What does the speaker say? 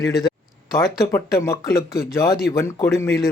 வெளியிடுதல், தாழ்த்தப்பட்ட மக்களுக்கு ஜாதி வன்கொடுமையிலிருந்து.